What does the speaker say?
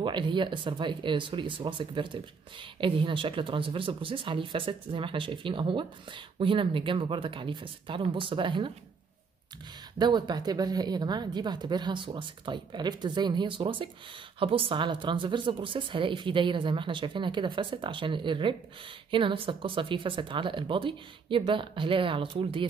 اللي هي ال cervical، sorry، ال thoracic vertebrae. ادي هنا شكل transverse process عليه facet زي ما إحنا شايفين اهو، وهنا من الجنب بردك عليه facet. تعالوا نبص بقى هنا دوت بعتبرها إيه يا جماعة؟ دي بعتبرها thoracic. طيب عرفت إزاي ان هي thoracic؟ هبص على transverse process هلاقي فيه دايرة زي ما إحنا شايفينها كده facet عشان ال rib. هنا نفس القصة، فيه facet على ال body، يبقى هلاقي على طول ديت.